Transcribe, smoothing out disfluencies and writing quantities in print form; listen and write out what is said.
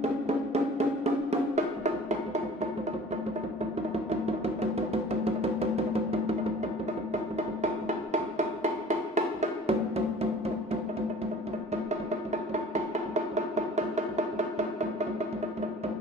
(no speech)